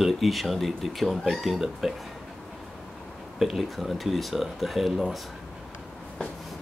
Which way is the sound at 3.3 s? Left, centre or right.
Centre.